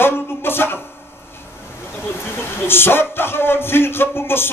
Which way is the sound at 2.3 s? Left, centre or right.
Left.